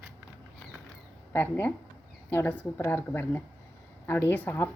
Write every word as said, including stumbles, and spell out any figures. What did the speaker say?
பாருங்கள், எவ்வளோ சூப்பராக இருக்குது பாருங்கள். அப்படியே சாப்பிட்டு.